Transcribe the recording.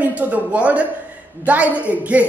Into the world, died again.